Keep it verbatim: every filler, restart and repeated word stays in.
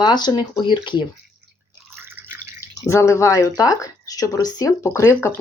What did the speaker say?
Квашених огірків. Заливаю так, щоб розсіл покрив капусту.